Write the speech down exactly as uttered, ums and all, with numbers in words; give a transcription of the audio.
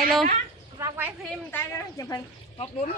Luôn. Ra quay phim tay chụp hình một buổi.